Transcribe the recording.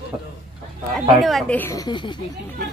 Adi no, adi.